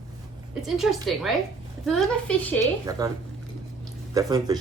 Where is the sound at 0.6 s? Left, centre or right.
Centre.